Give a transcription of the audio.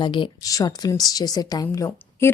అలాగే short films చేసే టైంలో.